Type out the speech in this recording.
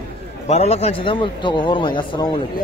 Baralar qanchadan bo'ldi, tog'a? Hormang. Assalomu alaykum.